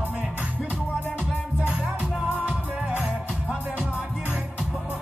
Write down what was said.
Me. You two of them claim that them know me, and them argument.